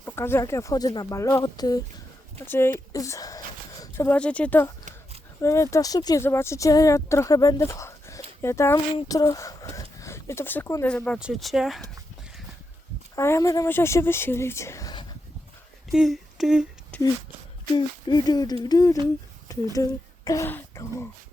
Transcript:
Pokażę, jak ja wchodzę na baloty. Znaczy, zobaczycie to, wy to szybciej zobaczycie, ja trochę będę, ja tam trochę, wy to w sekundę zobaczycie. A ja będę musiał się wysilić. Ty, ty, ty, ty, ty, ty, ty, ty, ty, ty, ty, ty.